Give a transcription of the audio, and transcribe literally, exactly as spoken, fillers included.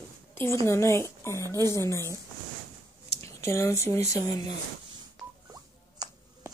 David Nanai and Liz Nanai. General seventy-seven now.